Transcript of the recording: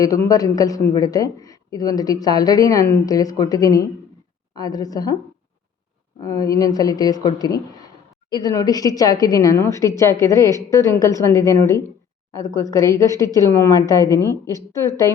ತುಂಬ ರಿಂಕಲ್ಸ್ ಬಂದುಬಿಡುತ್ತೆ. ಇದು ಒಂದು ಟಿಪ್ಸ್ ಆಲ್ರೆಡಿ ನಾನು ತಿಳಿಸ್ಕೊಟ್ಟಿದ್ದೀನಿ, ಆದರೂ ಸಹ ಇನ್ನೊಂದು ಸಲ ತಿಳಿಸ್ಕೊಡ್ತೀನಿ. ಇದು ನೋಡಿ, ಸ್ಟಿಚ್ ಹಾಕಿದ್ದೀನಿ ನಾನು. ಸ್ಟಿಚ್ ಹಾಕಿದರೆ ಎಷ್ಟು ರಿಂಕಲ್ಸ್ ಬಂದಿದೆ ನೋಡಿ. ಅದಕ್ಕೋಸ್ಕರ ಈಗ ಸ್ಟಿಚ್ ರಿಮೂವ್ ಮಾಡ್ತಾ ಇದ್ದೀನಿ. ಎಷ್ಟು ಟೈಮ್.